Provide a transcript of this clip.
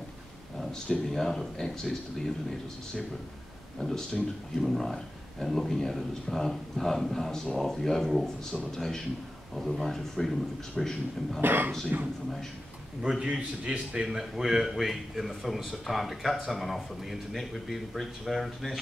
Stepping out of access to the internet as a separate and distinct human right and looking at it as part and parcel of the overall facilitation of the right of freedom of expression and part to receive information. Would you suggest then that were we in the fullness of time to cut someone off from the internet, we'd be in breach of our international